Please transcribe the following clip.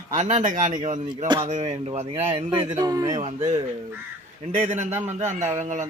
அண்ணாண்ட காணிக்க வந்து நிற்கிறோம். அது என்று பார்த்தீங்கன்னா இன்றைய தினமுமே வந்து இன்றைய தினம் தான் வந்து அந்த அவங்க.